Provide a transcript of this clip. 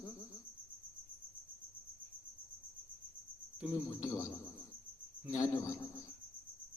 तुम्ही मोठे व्हाल, ज्ञानी व्हाल.